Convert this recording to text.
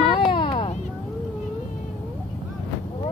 Maya.